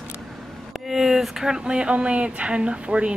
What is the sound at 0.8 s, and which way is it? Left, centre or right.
Speech, centre.